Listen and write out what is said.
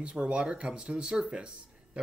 Where water comes to the surface.